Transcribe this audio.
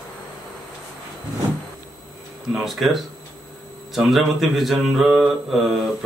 ନମସ୍କାର। ଚନ୍ଦ୍ରାବତୀ ଭିଜନର।